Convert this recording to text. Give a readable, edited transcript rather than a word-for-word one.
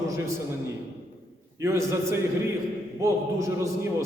Одружився на ній. І ось за цей гріх Бог дуже розгнівався.